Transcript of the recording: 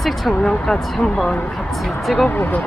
식 장면까지 한번 같이 찍어보도록.